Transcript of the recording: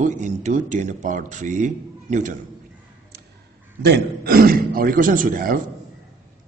Into 10 power 3 Newton. Then our equation should have